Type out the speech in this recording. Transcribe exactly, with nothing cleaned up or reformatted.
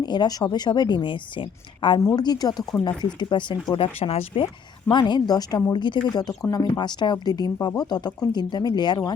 এরা সবে সবে ডিমে এসছে। আর মুরগির যতক্ষণ না fifty percent production আসবে, মানে দশটা মুরগি থেকে যতক্ষণ না আমি পাঁচটা অবধি ডিম পাবো, ততক্ষণ কিন্তু আমি লেয়ার ওয়ান।